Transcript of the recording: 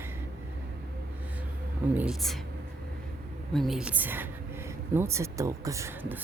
Умільці. Умільці. Ну, це також.